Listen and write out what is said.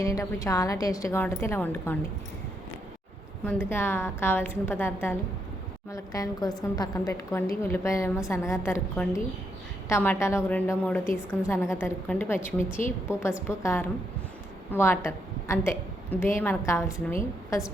తినేటప్పుడు చాలా టేస్ట్గా ఉంటుంది. ఇలా వండుకోండి. ముందుగా కావాల్సిన పదార్థాలు: ములక్కాయలను కోసుకొని పక్కన పెట్టుకోండి. ఉల్లిపాయలు ఏమో సన్నగా తరుక్కోండి. టమాటాలు ఒక రెండో మూడో తీసుకుని సన్నగా తరుక్కోండి. పచ్చిమిర్చి, ఉప్పు, పసుపు, కారం, వాటర్, అంతే. ఇవే మనకు కావాల్సినవి. ఫస్ట్.